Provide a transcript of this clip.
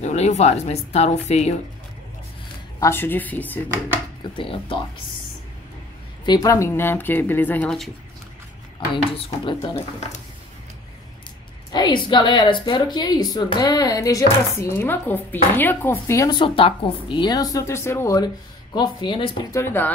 Eu leio vários, mas tarô feio acho difícil. Eu tenho toques. Feio pra mim, né? Porque beleza é relativa. Além disso, completando aqui. É isso, galera. Espero que é isso, né? Energia pra cima, confia, confia no seu taco, confia no seu terceiro olho, confia na espiritualidade.